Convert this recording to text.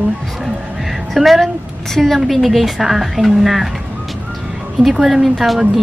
So meron silang binigay sa akin na hindi ko alam yung tawag dito.